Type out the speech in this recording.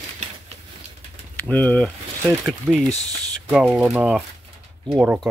75 gallonaa.